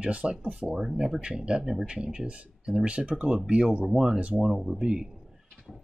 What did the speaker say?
Just like before, never change, that never changes. And the reciprocal of b over 1 is 1 over b.